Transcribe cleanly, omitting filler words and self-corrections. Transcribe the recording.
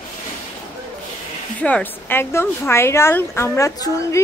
Viewers, একদম viral আমরা চুনরি।